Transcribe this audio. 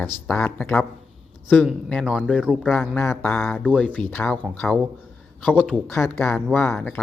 สตาร์ทนะครับ ซึ่งแน่นอนด้วยรูปร่างหน้าตาด้วยฝีเท้าของเขา เขาก็ถูกคาดการณ์ว่านะครับ